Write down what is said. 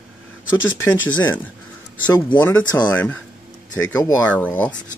So it just pinches in. So one at a time, take a wire off. Just